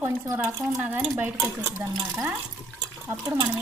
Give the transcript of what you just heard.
కొంచెం రసం ఉన్నా కానీ బయటకు వచ్చేస్తుంది అనమాట. అప్పుడు మనం.